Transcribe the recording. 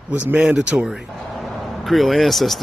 Was mandatory. Creole ancestors.